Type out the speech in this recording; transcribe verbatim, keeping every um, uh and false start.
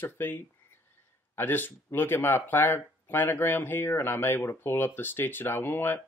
Feet. I just look at my planogram here and I'm able to pull up the stitch that I want.